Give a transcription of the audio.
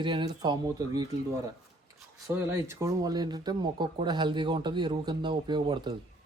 అనేది ఫామ్ అవుతుంది వీటి ద్వారా. సో ఇలా ఇచ్చుకోవడం వల్ల ఏంటంటే మొక్కకు కూడా హెల్తీగా ఉంటుంది, ఎరువు కింద ఉపయోగపడుతుంది.